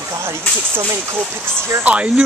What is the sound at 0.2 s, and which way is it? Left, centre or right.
Speech, right.